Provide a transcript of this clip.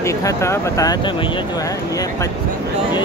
देखा था, बताया था भैया जो है ये।